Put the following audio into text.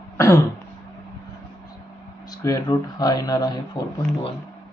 Square root हा येणार आहे 4.1.